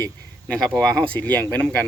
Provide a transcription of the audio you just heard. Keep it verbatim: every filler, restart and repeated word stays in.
นะครับเพราะว่าเฮาสิเลี้ยงไปนำกัน